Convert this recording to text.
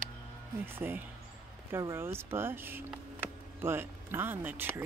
Let me see. Like a rose bush, but not in the tree.